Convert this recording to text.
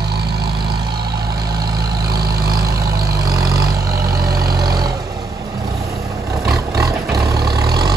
(no speech)